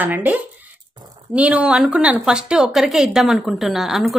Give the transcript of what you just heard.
నేను అనుకున్నాను ఫస్ట్ ఒక్కరికే ఇద్దాం అనుకున్నాను.